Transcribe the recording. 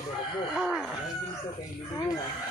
Ito kay.